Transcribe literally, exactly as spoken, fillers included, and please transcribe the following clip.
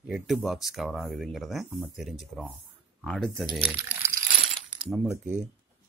எட்டு box cover ஆகுதுங்கிறத நம்ம தெரிஞ்சுக்கிறோம். அடுத்தது நம்மளுக்கு.